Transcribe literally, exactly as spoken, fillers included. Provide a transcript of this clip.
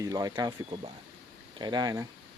สี่ร้อยเก้าสิบ กว่าบาท ใช้ได้นะ